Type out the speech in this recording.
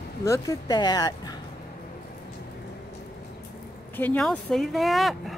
Look at that. Can y'all see that?